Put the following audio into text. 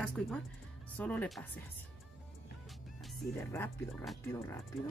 Igual, solo le pasé así. Así de rápido, rápido, rápido.